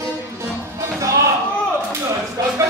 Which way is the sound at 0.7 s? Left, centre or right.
Right.